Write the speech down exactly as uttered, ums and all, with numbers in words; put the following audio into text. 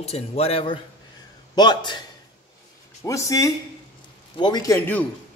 And whatever. But we'll see what we can do.